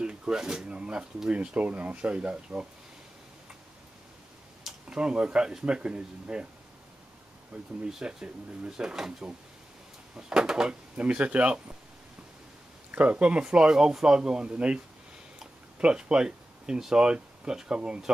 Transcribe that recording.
Correctly, and I'm gonna have to reinstall it, and I'll show you that as well. I'm trying to work out this mechanism here where you can reset it with the resetting tool. That's the point. Let me set it up. Okay, I've got my old flywheel underneath, clutch plate inside, clutch cover on top.